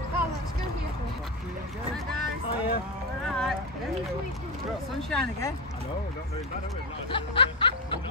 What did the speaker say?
Oh, let's go here. Hi guys. Hiya. All right. Sunshine again. I know, not very bad, are we?